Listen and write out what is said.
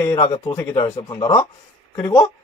디테일하게 도색이 되어 있을 뿐더러 그리고